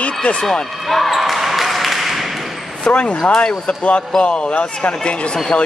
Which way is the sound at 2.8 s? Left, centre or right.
Left.